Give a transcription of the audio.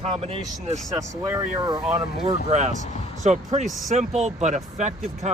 Combination is Sesleria or autumn moor grass. So a pretty simple but effective